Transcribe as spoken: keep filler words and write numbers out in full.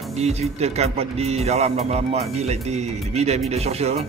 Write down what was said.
Diceritakan di dalam lama-lama di, di, di media-media sosial.